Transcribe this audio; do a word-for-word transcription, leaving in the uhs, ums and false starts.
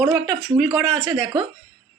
বড় একটা ফুল করা আছে দেখো।